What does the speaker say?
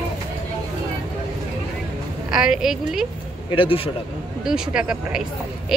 আর এগুলি? এটা 200 টাকা। 200 টাকা প্রাইস।